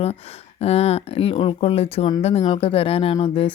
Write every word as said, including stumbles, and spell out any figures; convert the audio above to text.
ഉൾക്കൊള്ളിച്ചുകൊണ്ട് നിങ്ങൾക്ക് തരാനാണ് ഉദ്ദേശിക്കുന്നത്.